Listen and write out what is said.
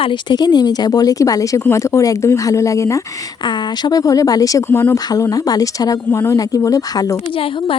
বালিশ থেকে নেমে যায়, বলে কি বালিশে ঘুমাতে ওর একদমই ভালো লাগে না। আর সবাই বলে বালিশে ঘুমানো ভালো না, বালিশ ছাড়া ঘুমানোই নাকি বলে ভালো। যাই হোক।